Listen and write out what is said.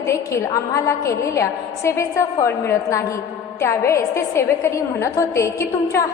देखील आम्हाला केलेल्या सेवेचं फळ मिळत नाही. त्यावेळेस ते सेवेकरी म्हणत होते की तुमच्या.